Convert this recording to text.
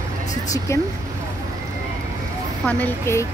Chicken funnel cake.